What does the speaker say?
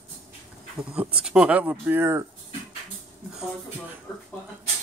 Let's go have a beer. Talk about our plans.